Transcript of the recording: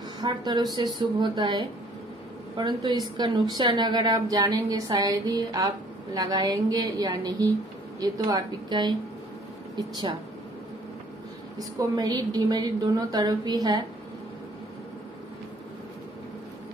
हर तरफ से शुभ होता है, परंतु इसका नुकसान अगर आप जानेंगे शायद ही आप लगाएंगे या नहीं, ये तो आपका ही इच्छा। इसको मेरिट डिमेरिट दोनों तरफ ही है।